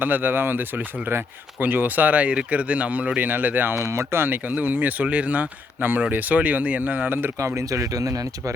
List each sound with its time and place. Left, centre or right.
0.0 s speech: right
1.5 s speech: right
3.8 s speech: right
7.3 s speech: right